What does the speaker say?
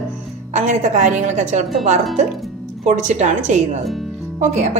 അങ്ങനത്തെ കാര്യങ്ങളൊക്കെ ചേർത്ത് വറുത്ത് പൊടിച്ചിട്ടാണ് ചെയ്യുന്നത്. ഓക്കെ, അപ്പോൾ